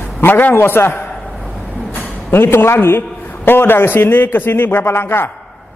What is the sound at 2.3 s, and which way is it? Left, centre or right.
A man's voice, left.